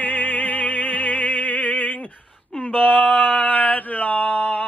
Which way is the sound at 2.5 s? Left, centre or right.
Left.